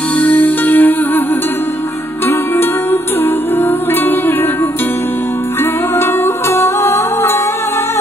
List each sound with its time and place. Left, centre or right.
0.2 s music: left
2.2 s music: left
5.9 s music: left